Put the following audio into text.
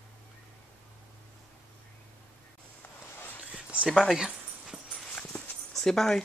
Say bye. Say bye.